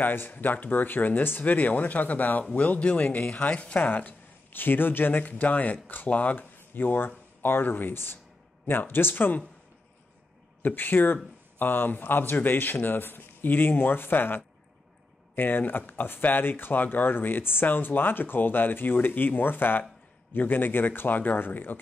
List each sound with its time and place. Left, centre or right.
0.0 s speech: left
3.9 s speech: left
10.6 s speech: left